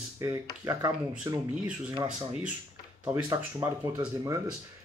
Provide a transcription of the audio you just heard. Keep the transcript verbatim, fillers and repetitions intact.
É, que acabam sendo omissos em relação a isso, talvez está acostumado com outras demandas.